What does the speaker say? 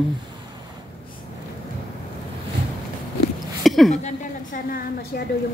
Maganda lang sana masyado yung